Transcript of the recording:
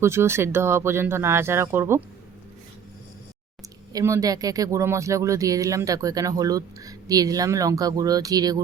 কুচিও সেদ্ধ হওয়া পর্যন্ত নাড়াচাড়া করব। এর মধ্যে একে একে গুঁড়ো মশলাগুলো দিয়ে দিলাম। দেখো এখানে হলুদ দিয়ে দিলাম, লঙ্কা গুঁড়ো, জিরে গুঁড়ো।